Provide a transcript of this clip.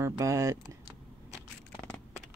But.